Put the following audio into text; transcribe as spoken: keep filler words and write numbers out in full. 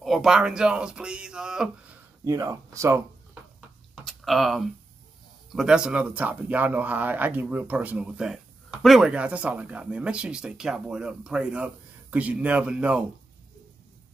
Or Byron Jones, please. Uh, you know, so, um, but that's another topic. Y'all know how I, I get real personal with that. But anyway, guys, that's all I got, man. Make sure you stay cowboyed up and prayed up, because you never know.